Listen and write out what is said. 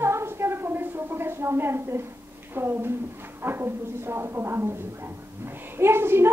Anos que ela começou profissionalmente com a composição, com a música. Estes.